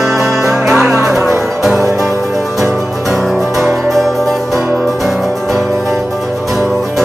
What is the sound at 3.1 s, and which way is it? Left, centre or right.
Music, centre.